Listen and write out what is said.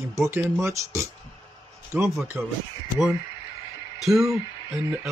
Bookend much? Going for cover. 1, 2, and